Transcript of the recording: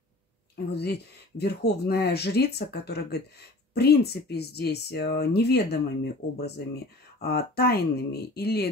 И вот здесь верховная жрица, которая говорит, в принципе, здесь неведомыми образами, тайными или